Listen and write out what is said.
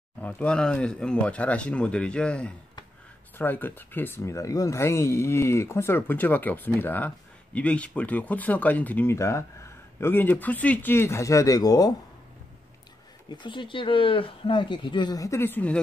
또 하나는 뭐 잘 아시는 모델이죠. 스트라이크 TPS입니다. 이건 다행히 이 콘솔 본체밖에 없습니다. 220V 코드선까지는 드립니다. 여기 이제 풋스위치 다셔야 되고, 이 풋스위치를 하나 이렇게 개조해서 해드릴 수 있는데.